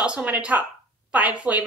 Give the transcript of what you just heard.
Also my top 5 flavors.